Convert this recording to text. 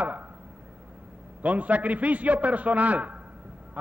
Con sacrificio personal.